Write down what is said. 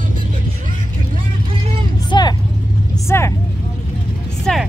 Sir, sir, sir.